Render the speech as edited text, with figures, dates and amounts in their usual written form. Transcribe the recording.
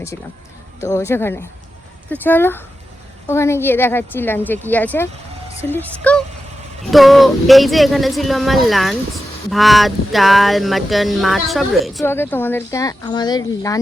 ছিলাম তো সেখানে। তো চলো ওখানে গিয়ে দেখাচ্ছি লাঞ্চে কি আছে। So let's go. তো এই যে এখানে ছিল আমার লাঞ্চ, ভাত, ডাল, মাটন, মাছ সব রয়েছে। একটু আগে তোমাদেরকে আমাদের লাঞ্চ।